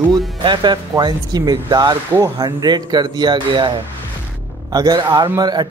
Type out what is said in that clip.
FF coins की मिकदार को 100 कर दिया गया है। अगर आर्मर।